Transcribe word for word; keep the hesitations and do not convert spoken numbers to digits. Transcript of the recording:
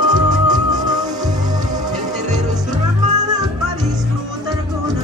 El terrero y su ramada pa' disfrutar con